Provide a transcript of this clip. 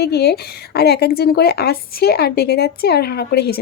গিয়ে আর এক একজন করে আসছে আর দেখে যাচ্ছে আর হাঁ করে হেসে।